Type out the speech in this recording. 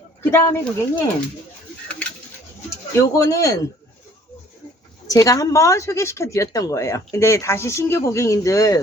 그 다음에 고객님, 요거는 제가 한번 소개시켜 드렸던 거예요. 근데 다시 신규 고객님들.